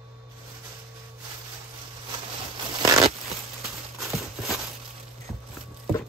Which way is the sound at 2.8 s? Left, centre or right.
Centre.